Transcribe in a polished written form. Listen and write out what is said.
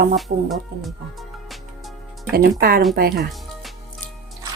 เรามาปรุงรสกันเลยค่ะ ใส่น้ำปลาลงไปค่ะ